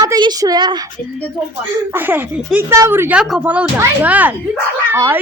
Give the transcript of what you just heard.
Hadi geç şuraya. Elinde top var. İlk ben vuracağım, kafana vuracağım. Gel. Ay.